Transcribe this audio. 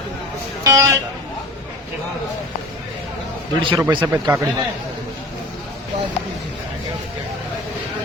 150 रुपये सफेद काकडी.